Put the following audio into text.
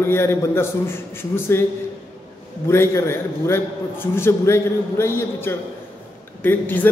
यार ये बंदा शुरू शुरू से बुराई कर रहा है यार, बुराई शुरू से बुराई करेगा, बुराई है पिक्चर। टीजर।